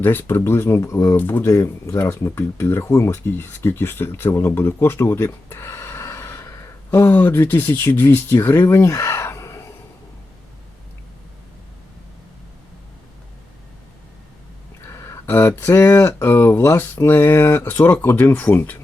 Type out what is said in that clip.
Десь приблизно буде, зараз ми підрахуємо, скільки ж це воно буде коштувати. 2200 гривень. Це, власне, 41 фунт.